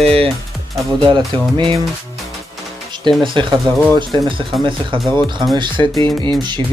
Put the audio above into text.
עבודה לתאומים, 12 חזרות, 12-15 חזרות, 5 סטים עם 70.